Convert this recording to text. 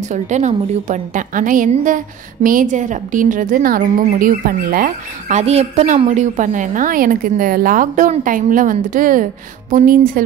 சொல்லிட்டு நான் முடிவு பண்ணிட்டேன். ஆனால் எந்த மேஜர் அப்படின்றது நான் ரொம்ப முடிவு பண்ணல. அது எப்போ நான் முடிவு பண்ணேன்னா, எனக்கு இந்த லாக்டவுன் டைமில் வந்துட்டு பொன்னியின்.